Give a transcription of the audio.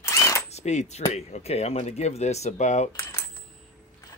Speed 3. Okay, I'm going to give this about